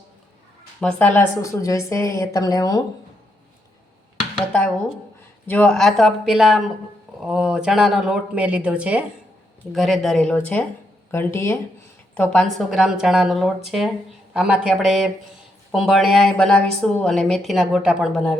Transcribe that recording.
મસાલા શું શું જોઈશે એ તમને હું બતાવું. જો આ તો પેલાં ચણાનો લોટ મેં લીધો છે, ઘરે દરેલો છે ઘંટીએ. તો 500 ગ્રામ ચણાનો લોટ છે. આમાંથી આપણે કુંભણિયા બનાવીશું અને મેથીના ગોટા પણ બનાવીશું.